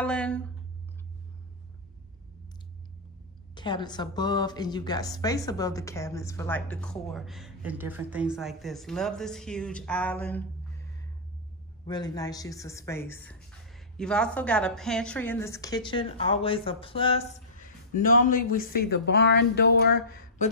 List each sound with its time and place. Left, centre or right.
0.0 s speech: centre
3.5 s speech: centre; by 20.4 s left